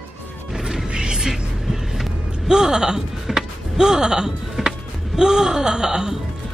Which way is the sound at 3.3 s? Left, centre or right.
Centre.